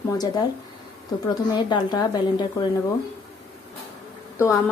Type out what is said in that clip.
মজাদার। তো প্রথমে ডালটা ব্লেন্ডার করে নেব। তো আমার